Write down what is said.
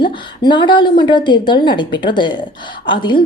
நாடாளுமன்ற தேர்தல் நடைபெற்றது. அதில்